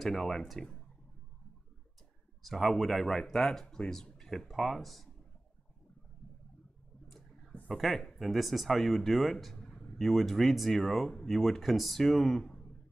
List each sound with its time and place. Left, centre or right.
0.0 s speech: centre
2.4 s speech: centre
3.6 s speech: centre
3.9 s speech: centre
7.1 s clicking: centre
7.6 s speech: centre
9.6 s a sound: centre
9.9 s speech: centre